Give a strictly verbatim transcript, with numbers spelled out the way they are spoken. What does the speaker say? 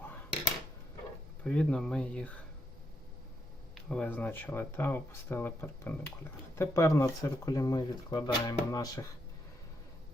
Відповідно, ми їх визначили та опустили перпендикуляр. Тепер на циркулі ми відкладаємо наших.